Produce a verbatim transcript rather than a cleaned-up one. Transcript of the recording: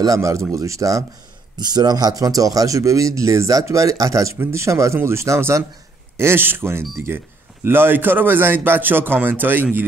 هم براتون گذاشتم. دوست دارم حتما تا آخرش رو ببینید، لذت ببرید. attachment ش هم براتون گذاشتم، مثلا عشق کنید دیگه. like ها رو بزنید بچه ها، کامنت های.